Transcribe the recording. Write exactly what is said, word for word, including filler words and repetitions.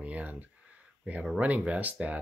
The end. We have a running vest that